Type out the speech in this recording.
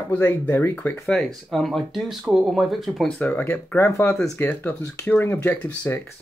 That was a very quick phase. I do score all my victory points though. I get Grandfather's Gift after securing objective 6.